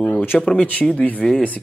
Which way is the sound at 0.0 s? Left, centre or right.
Left.